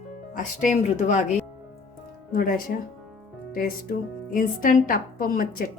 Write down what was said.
ಅಷ್ಟೇ ಮೃದುವಾಗಿ. ನೋಡಾಶ taste instant appam chutney.